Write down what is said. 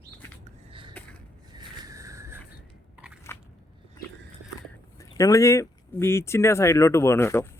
ഞങ്ങളിനി ബീച്ചിന്റെ സൈഡിലോട്ട് പോകണം കേട്ടോ.